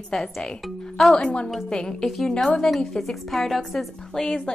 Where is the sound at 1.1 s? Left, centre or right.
Left.